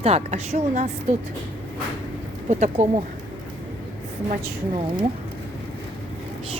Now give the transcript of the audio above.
Так, а що у нас тут по такому смачному?